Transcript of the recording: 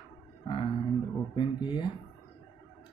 And open किए।